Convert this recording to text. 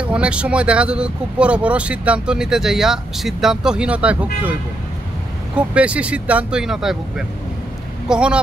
অনেক সময় দেখা যাবে খুব বড় বড় সিদ্ধান্ত নিতে যাইয়া সিদ্ধান্তহীনতায় ভুগতে হইব, খুব বেশি সিদ্ধান্তহীনতায় ভুগবেন। কখনো।